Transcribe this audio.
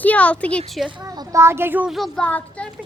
2'ye 6 geçiyor. Daha gece uzun daha.